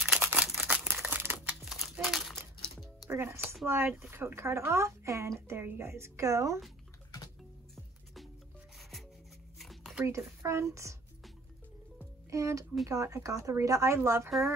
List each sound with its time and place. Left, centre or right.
0.0 s camera: centre
0.7 s crumpling: centre
1.6 s crumpling: centre
2.3 s music: centre
3.1 s speech: right
7.7 s music: centre
9.6 s a sound: centre
10.0 s speech: right
12.3 s speech: right